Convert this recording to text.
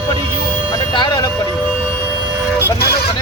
પડી ગયું અને ટાયર અલગ પડી ગયું. બંનેનો.